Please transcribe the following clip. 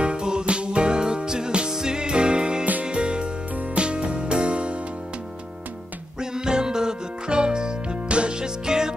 For the world to see. Remember the cross, the precious gift.